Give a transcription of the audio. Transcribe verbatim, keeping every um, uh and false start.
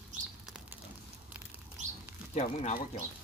เกี่ยวมึงหนาวบ่เกี่ยว